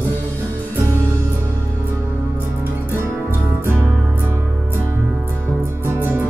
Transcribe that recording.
(no speech)